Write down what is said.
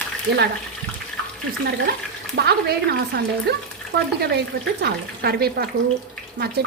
ఇలాగా చూస్తున్నారు కదా, బాగా వేగిన అవసరం లేదు, కొద్దిగా వేగిపోతే చాలు. కరివేపాకు మా.